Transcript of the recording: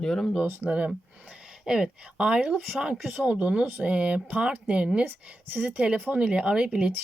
Diyorum dostlarım. Evet, ayrılıp şu an küs olduğunuz partneriniz sizi telefon ile arayıp iletişim